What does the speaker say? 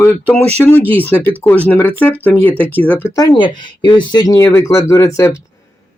Тому що, ну, дійсно, під кожним рецептом є такі запитання. І ось сьогодні я викладу рецепт.